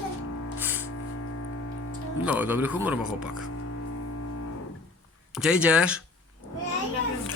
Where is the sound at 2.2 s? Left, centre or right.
Centre.